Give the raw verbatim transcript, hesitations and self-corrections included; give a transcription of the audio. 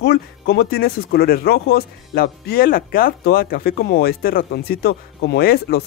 Cool, como tiene sus colores rojos, la piel acá toda café como este ratoncito como es, los